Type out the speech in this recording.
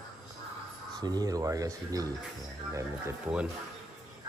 Sunyi ruai guys sunyi. Indai main telefon.